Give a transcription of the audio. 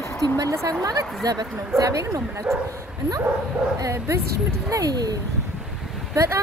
ፊቱ ይመለሳል ማለት ዘበት ነው። እግዚአብሔር ነው የምላችሁ። እና በዚህ ምድር ላይ በጣም።